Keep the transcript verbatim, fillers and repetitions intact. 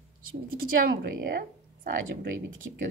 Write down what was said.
Şimdi dikeceğim burayı. Sadece burayı bir dikip göstereyim.